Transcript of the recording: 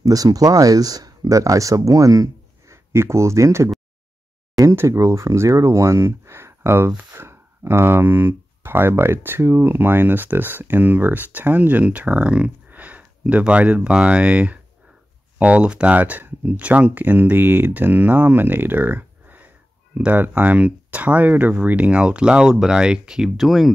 This implies that I sub 1 equals the integral from 0 to 1 of pi by 2 minus this inverse tangent term divided by all of that junk in the denominator that I'm tired of reading out loud, but I keep doing.